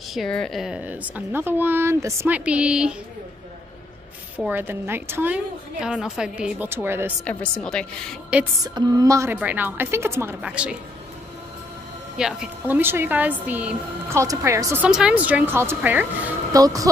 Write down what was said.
Here is another one. This might be for the nighttime. I don't know if I'd be able to wear this every single day. It's Maghrib right now. I think it's Maghrib actually. Yeah, okay. Let me show you guys the call to prayer. So sometimes during call to prayer, they'll